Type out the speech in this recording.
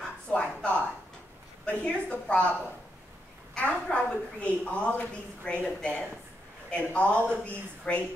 So I thought. But here's the problem. After I would create all of these great events and all of these great